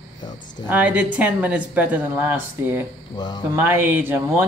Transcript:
Outstanding. I did 10 minutes better than last year. Wow. For my age, I'm 1